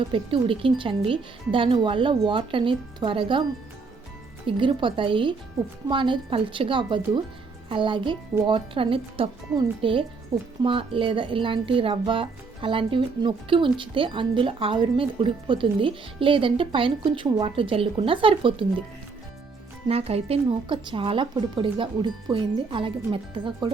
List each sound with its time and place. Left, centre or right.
0.0 s a woman's voice: centre
4.4 s a woman's voice: centre
19.9 s a woman's voice: right